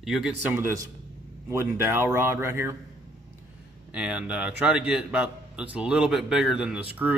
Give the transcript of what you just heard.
You go get some of this wooden dowel rod right here and try to get about, it's a little bit bigger than the screw